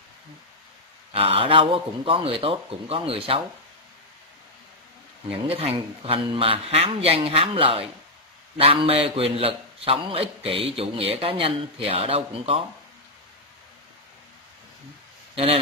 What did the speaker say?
Ở đâu cũng có người tốt, cũng có người xấu. Những cái thành phần mà hám danh hám lợi, đam mê quyền lực, sống ích kỷ chủ nghĩa cá nhân thì ở đâu cũng có. Cho nên.